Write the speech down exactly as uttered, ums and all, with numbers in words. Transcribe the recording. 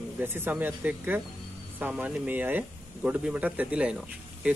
වැසි සමයත් එක්ක සාමාන්‍ය මේ අය ගොඩබිමටත් ඇදිලා එනවා.